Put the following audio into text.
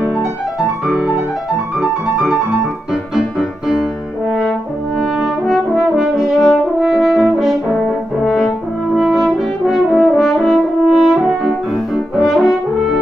(no speech)